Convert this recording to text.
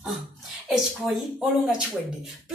Ekikooyi olwo nga kiwedde.